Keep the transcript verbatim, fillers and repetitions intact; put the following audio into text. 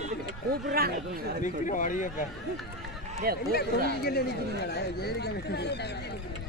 கூப்பிடுறா.